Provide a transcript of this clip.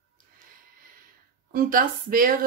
Und das wäre